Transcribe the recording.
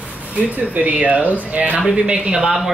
YouTube videos, and I'm gonna be making a lot more.